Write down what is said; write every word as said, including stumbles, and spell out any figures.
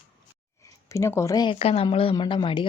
പിന്നെ കുറേയൊക്കെ നമ്മൾ നമ്മുടെ മടി.